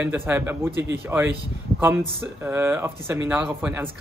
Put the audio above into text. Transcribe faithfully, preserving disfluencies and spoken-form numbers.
Deshalb ermutige ich euch, kommt äh, auf die Seminare von Ernst.